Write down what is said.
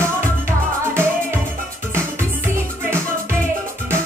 Gonna party till we see the break of day.